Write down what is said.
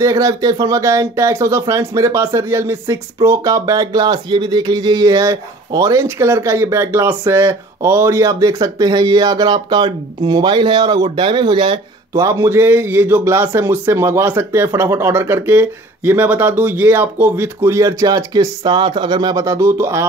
देख रहे हैं तेज फर्मा का and tax. और फ्रेंड्स मेरे पास है Realme 6 Pro का बैक ग्लास, ये भी देख लीजिए, ये है ऑरेंज कलर का ये बैक ग्लास है। और ये आप देख सकते हैं, ये अगर आपका मोबाइल है और वो डैमेज हो जाए तो आप मुझे ये जो ग्लास है मुझसे मंगवा सकते हैं फटाफट ऑर्डर करके। ये मैं बता दूं, ये आपको with courier charge के साथ अगर मैं बता दूं तो।